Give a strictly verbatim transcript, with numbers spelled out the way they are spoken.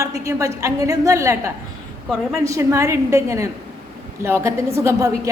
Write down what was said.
പ്രാർത്ഥിക്കുകയും ഭജി അങ്ങനെയൊന്നും അല്ല കേട്ടോ. കുറേ മനുഷ്യന്മാരുണ്ട് ഇങ്ങനെ ലോകത്തിന് സുഖം ഭവിക്കാൻ.